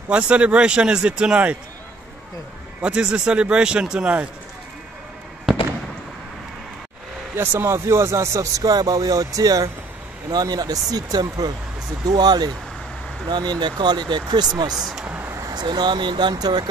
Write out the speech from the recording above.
What celebration is it tonight? What is the celebration tonight? Yes, some of our viewers and subscribers, we out here, you know what I mean, at the Sikh temple. It's the Diwali. You know what I mean, they call it their Christmas. So you know what I mean, Dante.